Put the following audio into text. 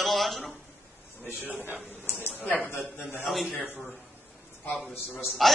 Penalizing them? They should. Yeah, but then the healthcare for the populace, the rest of the.